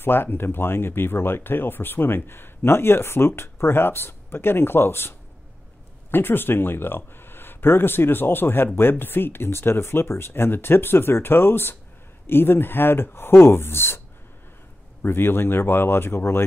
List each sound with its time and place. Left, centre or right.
0.0 s speech: left
6.1 s speech: left